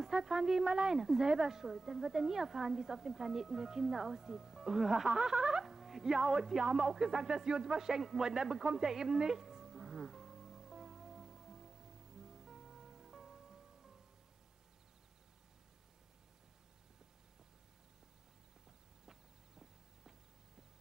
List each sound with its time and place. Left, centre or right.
0.0 s a woman's voice: centre
5.5 s a sound: centre
6.3 s a woman's voice: centre
8.7 s music: centre
19.0 s walk: centre